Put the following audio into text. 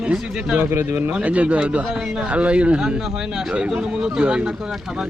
দোয়া করে দিবেন না? আচ্ছা, দোয়া, দোয়া। আল্লাহ। রান্না হয় না, সেই জন্য মূলত রান্না করা খাবার।